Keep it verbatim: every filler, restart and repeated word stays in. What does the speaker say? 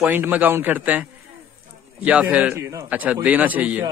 Point में count करते हैं या फिर अच्छा देना चाहिए।